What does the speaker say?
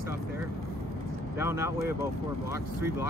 Stuff there. Down that way about 4 blocks, 3 blocks.